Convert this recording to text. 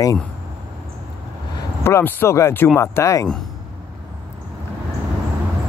But I'm still going to do my thing.